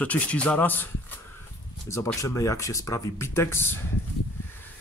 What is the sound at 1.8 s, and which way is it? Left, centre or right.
Speech, centre.